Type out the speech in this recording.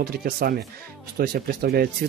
Смотрите сами, что из себя представляет цветы.